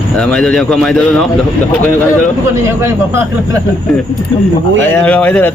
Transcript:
Mga idol, yan ko mga idol, no? Dako kayo mga idol. Ayan mga idol.